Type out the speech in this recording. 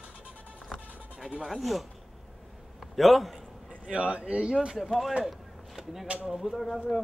Ja, geh mal ran hier. Ja? Ja, hier ist der Paul. Ich bin hier gerade noch in der Buttergasse.